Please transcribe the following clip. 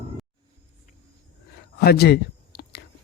આજે.